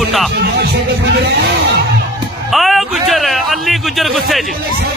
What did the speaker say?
بوٹا۔ آیا گجر، علی گجر غصے چ۔